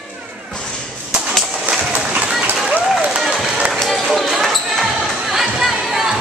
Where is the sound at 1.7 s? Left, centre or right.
Right.